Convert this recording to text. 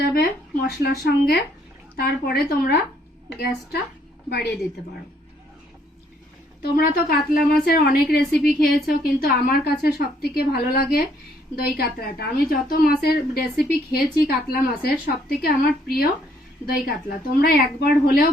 যাবে মশলার সঙ্গে, তারপরে তোমরা গ্যাসটা বাড়িয়ে দিতে পারো। তোমরা তো কাতলা মাছের অনেক রেসিপি খেয়েছো, কিন্তু আমার কাছে সবথেকে ভালো লাগে দই কাতলাটা। আমি যত মাছের রেসিপি খেয়েছি কাতলা মাছের, সবথেকে আমার প্রিয় দই কাতলা। তোমরা একবার হলেও।